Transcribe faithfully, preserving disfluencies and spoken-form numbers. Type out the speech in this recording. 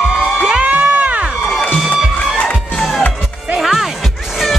Yeah! Say hi.